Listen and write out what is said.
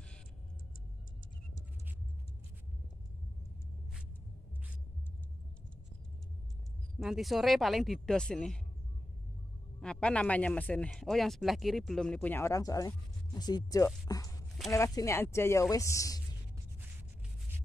Nanti sore paling didos ini. Apa namanya mesin? Oh, yang sebelah kiri belum nih, punya orang soalnya masih hijau. Lewat sini aja ya wes.